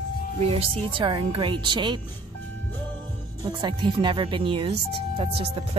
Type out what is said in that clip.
Rear seats are in great shape. Looks like they've never been used. That's just the